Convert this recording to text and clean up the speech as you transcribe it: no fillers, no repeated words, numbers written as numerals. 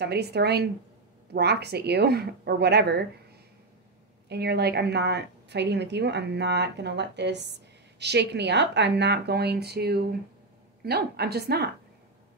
Somebody's throwing rocks at you or whatever. And you're like, I'm not fighting with you. I'm not going to let this shake me up. I'm not going to, no, I'm just not.